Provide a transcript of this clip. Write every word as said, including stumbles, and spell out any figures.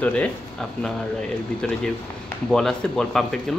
ভিতরে আপনার এর ভিতরে যে বল আছে, বল পাম্পের জন্য।